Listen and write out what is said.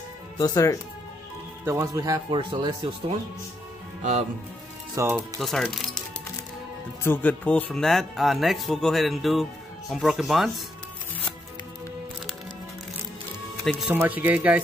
Those are the ones we have for Celestial Storm. So those are the two good pulls from that. Next, we'll go ahead and do Unbroken Bonds. Thank you so much again, guys.